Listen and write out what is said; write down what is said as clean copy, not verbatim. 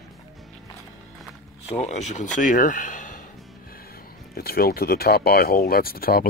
So as you can see here, it's filled to the top eye hole. That's the top of